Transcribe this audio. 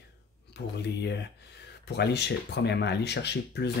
Pour aller, premièrement, aller chercher plus.